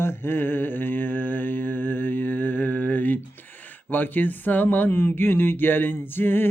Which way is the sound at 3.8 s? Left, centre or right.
Left.